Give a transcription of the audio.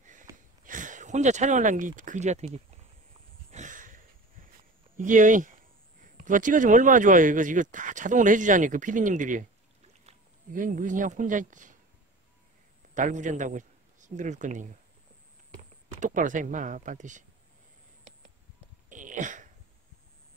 혼자 촬영하려는 게 그지 같아, 이게. 이게 누가 찍어주면 얼마나 좋아요. 이거 다 자동으로 해주잖아요. 그 피디님들이. 이건 뭐 그냥 혼자 날구잔다고 힘들어 죽겠네, 이거. 똑바로 서, 임마. 빨듯이.